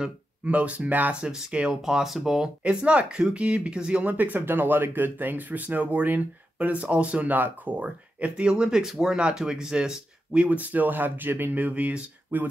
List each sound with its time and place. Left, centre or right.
0.5 s speech: right
1.2 s speech: centre
2.6 s speech: right
4.0 s speech: right
11.5 s speech: right